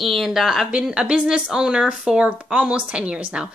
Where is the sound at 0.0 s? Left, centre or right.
Centre.